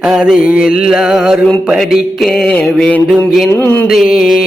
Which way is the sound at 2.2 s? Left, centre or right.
Centre.